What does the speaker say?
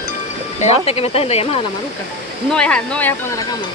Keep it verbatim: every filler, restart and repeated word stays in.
Espérate que me está haciendo llamada la maruca. No vayas, no vayas a poner la cámara.